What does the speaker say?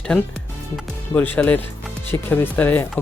বরিশালের শিক্ষা বিস্তারে।